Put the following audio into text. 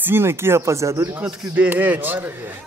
Piscina aqui, rapaziada. Olha quanto que derrete.